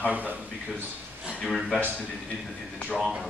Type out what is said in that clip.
Hope that was because you were invested in the drama.